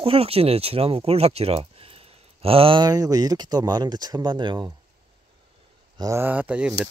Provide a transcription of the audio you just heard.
군락지네. 취나물 군락지라. 아이고, 이렇게 또 많은데 처음 봤네요. 아따, 이거 몇.